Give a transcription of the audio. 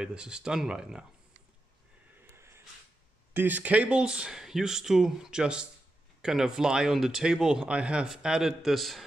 This is done right now. These cables used to just kind of lie on the table. I have added this